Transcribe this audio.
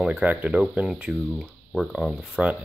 Only cracked it open to work on the front.